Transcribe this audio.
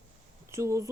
Цю лозу.